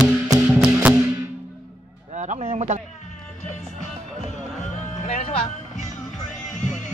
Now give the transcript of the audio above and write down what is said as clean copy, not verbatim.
Đóng đi em mới. Cái này nó xuống.